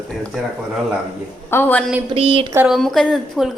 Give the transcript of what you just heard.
જરાક વાર હલાવીએ. ઓવનની પ્રીહીટ કરવા મૂકે છે ફૂલ.